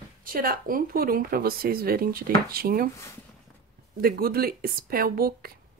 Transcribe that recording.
Tirar um por um pra vocês verem direitinho. The Goodly Spellbook.